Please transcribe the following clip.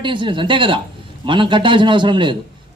Insurance అంతే కదా, మనం కట్టాల్సిన అవసరం లేదు.